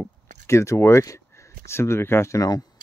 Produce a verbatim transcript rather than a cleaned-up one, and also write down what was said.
get it to work, simply because, you know,